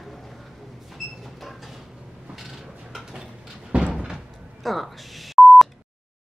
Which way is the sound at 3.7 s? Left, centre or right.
Right.